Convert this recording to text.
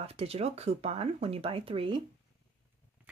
Digital coupon when you buy three.